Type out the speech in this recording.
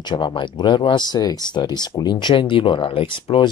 Ceva mai dureroase, există riscul incendiilor, al exploziilor.